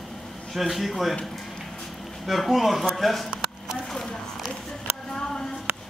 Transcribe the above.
Šventyklai. Perkūno žvakes. Perkūnas viskas dāvana.